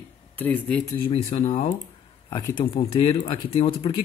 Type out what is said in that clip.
3D, tridimensional. Aqui tem um ponteiro, aqui tem outro. Por que